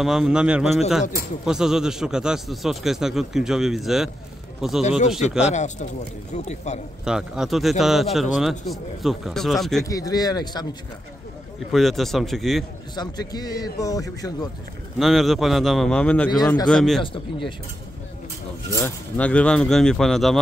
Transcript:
Mam namiar, mamy ta po 100 zł sztuka, tak? Soczka jest na krótkim dziobie, widzę. Po 100 zł sztuka. Para 100 zł, żółtych para. Tak, a tutaj ta czerwona stówka. Sroczki. Samczyki i dryjerek, samiczka. I po ile te samczyki? Samczyki po 80 zł. Namiar do pana Adama mamy, nagrywamy gołębie. 150. Dobrze. Nagrywamy gołębie pana Adama.